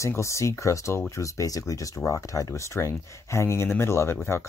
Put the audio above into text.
Single seed crystal, which was basically just a rock tied to a string, hanging in the middle of it without.